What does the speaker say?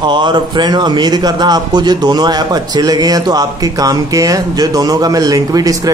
और फ्रेंड उम्मीद करता हूँ आपको ये दोनों ऐप अच्छे लगे हैं तो आपके काम के हैं। जो दोनों का मैं लिंक भी डिस्क्रिप्शन।